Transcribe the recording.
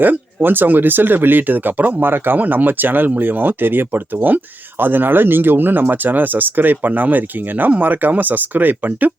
Once அவங்க ரிசல்ட்டை வெளியிட்டதுக்கப்புறம் மறக்காமல் நம்ம சேனல் மூலியமாகவும் தெரியப்படுத்துவோம். அதனால் நீங்கள் இன்னும் நம்ம சேனலை சப்ஸ்கிரைப் பண்ணாமல் இருக்கீங்கன்னா மறக்காமல் சப்ஸ்கிரைப் பண்ணிட்டு.